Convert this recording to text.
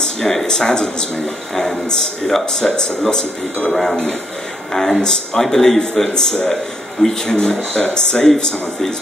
You know, it saddens me and it upsets a lot of people around me. And I believe that we can save some of these.